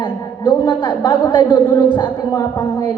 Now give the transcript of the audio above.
Doon man tayo, bago tayo dudulog sa ating mga pangangailangan.